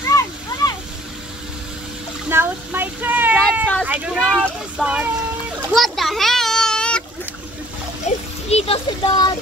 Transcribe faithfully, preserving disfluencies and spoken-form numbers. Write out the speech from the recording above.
Now it's my turn. I don't know how to swim. What the heck? If she doesn't know.